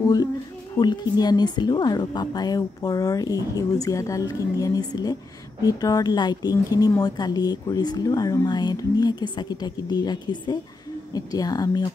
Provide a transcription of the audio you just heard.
ফুল কিনি আনিছিলোঁ আৰু পাপায়ে ওপৰৰ এই সেউজীয়াডাল কিনি আনিছিলে। ভিতৰত লাইটিংখিনি মই কালিয়ে কৰিছিলোঁ আৰু মায়ে ধুনীয়াকৈ চাকি তাকি দি ৰাখিছে। এতিয়া আমি।